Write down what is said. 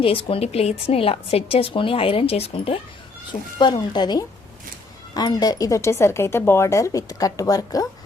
చేసుకోండి, ప్లేట్స్ని ఇలా సెట్ చేసుకొని ఐరన్ చేసుకుంటే సూపర్ ఉంటుంది. అండ్ ఇది వచ్చేసరికి అయితే border with cut work.